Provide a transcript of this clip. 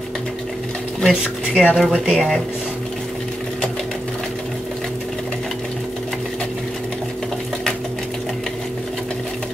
Whisk together with the eggs.